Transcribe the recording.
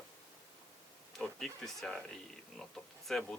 опіктися, і, ну, тобто це буде.